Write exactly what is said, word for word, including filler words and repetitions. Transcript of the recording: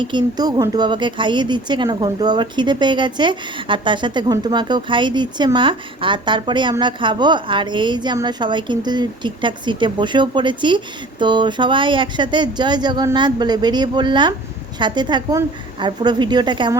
কিন্তু ঘন্টু বাবাকে খাইয়ে দিচ্ছে, কেন ঘন্টু বাবার খিদে পেয়ে গেছে, আর তার সাথে ঘন্টু মাকেও খাইয়ে দিচ্ছে মা। আর তারপরেই আমরা খাবো। আর এই যে আমরা সবাই কিন্তু ঠিকঠাক সিটে বসেও পড়েছি। তো সবাই একসাথে জয় জগন্নাথ বলে বেরিয়ে পড়লাম। সাথে থাকুন আর পুরো ভিডিওটা কেমন।